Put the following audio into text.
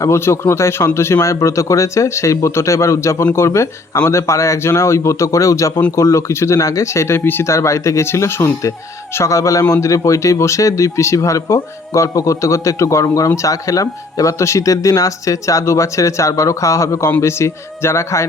আর বলছি কোথায় সন্তোষী মায়ের ব্রত করেছে, সেই ব্রতটা এবার উদযাপন করবে। আমাদের পাড়ায় একজনা ওই ব্রত করে উদযাপন করলো কিছুদিন আগে, সেইটাই পিসি তার বাড়িতে গেছিলো শুনতে। সকালবেলায় মন্দিরে পৈটেই বসে দুই পিসি ভাইপো গল্প করতে করতে একটু গরম গরম চা খেলাম। এবার তো শীতের দিন আসছে, চা দুবার ছেড়ে চারবারও খাওয়া হবে কম বেশি। যারা খায়।